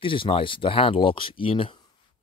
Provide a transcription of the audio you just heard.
This is nice. The hand locks in.